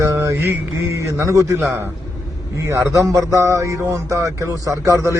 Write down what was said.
ಈಗ ನನಗೊತ್ತಿಲ್ಲ, ಈ ಅರ್ಧಂಬರ್ಧ ಇರುವಂತ ಕೆಲವು ಸರ್ಕಾರದಲ್ಲಿ.